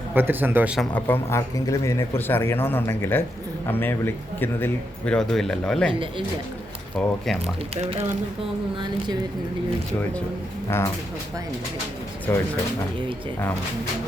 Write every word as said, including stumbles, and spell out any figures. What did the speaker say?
ഒത്തിരി സന്തോഷം. അപ്പം ആർക്കെങ്കിലും ഇതിനെക്കുറിച്ച് അറിയണമെന്നുണ്ടെങ്കിൽ അമ്മയെ വിളിക്കുന്നതിൽ വിരോധമില്ലല്ലോ, അല്ലേ? ഇല്ല, ഇല്ല. ഓക്കെ അമ്മ. ഇപ്പൊ ഇവിടെ വന്നപ്പോ മൂന്നാലഞ്ച് പേരിനോട് ചോദിച്ചു. ചോദിച്ചു. ആ. പപ്പ എന്നോട് ചോദിച്ചു. ചോദിച്ചു. ആ. ചോദിച്ചു. ആ.